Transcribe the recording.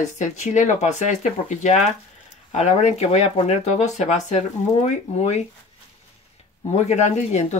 El chile lo pasé a este porque ya a la hora en que voy a poner todo se va a hacer muy, muy, muy grande y entonces.